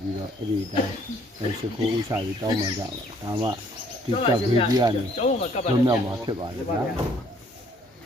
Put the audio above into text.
ပြီးတော့ အဲ့ဒီအတိုင်း ရှိခိုးဦးချပြီး တောင်းပန်ကြပါ။ ဒါမှ ဒီကပ်ဘေးကြီးကနေ လွတ်မြောက်မှာဖြစ်ပါတယ်ဗျာ။